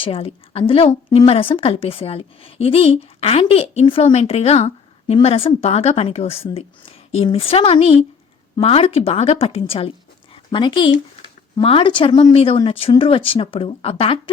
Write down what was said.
చేయాలి. అందులో నిమ్మరసం కలిపేసేయాలి. ఇది యాంటీ ఇన్ఫ్లమేటరీగా నిమ్మరసం బాగా పనికి వస్తుంది. ఈ మిశ్రమాన్ని మాడుకి బాగా పట్టించాలి. మనకి మాడు చర్మం మీద ఉన్న చుండ్రు వచ్చినప్పుడు ఆ బ్యాక్టీరియా